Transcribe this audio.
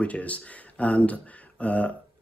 Languages, and